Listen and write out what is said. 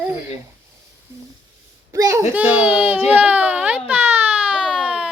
그러게. 됐다. 우와, 하이파이.